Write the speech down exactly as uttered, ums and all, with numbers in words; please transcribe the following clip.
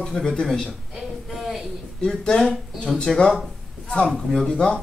몇 대 몇이야? 일 대 이. 일 대 전체가 삼. 그럼 여기가?